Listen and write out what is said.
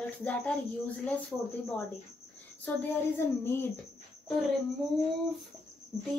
That are useless for the body. So there is a need to remove the